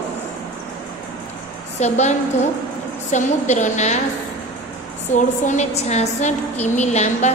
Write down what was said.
સંબંધ સમુદ્રના 1666 કિમી લાંબા.